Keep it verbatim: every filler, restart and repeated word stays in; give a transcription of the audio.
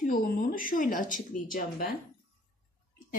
Yoğunluğunu şöyle açıklayacağım ben.